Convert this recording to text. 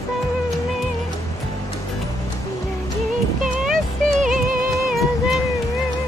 में लगी कैसी अगन।